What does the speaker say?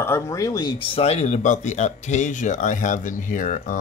I'm really excited about the Aiptasia I have in here.